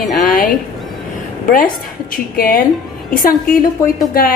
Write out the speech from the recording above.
Ay breast chicken. 1 kilo po ito, guys.